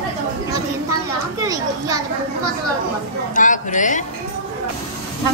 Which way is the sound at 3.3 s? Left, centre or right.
Left.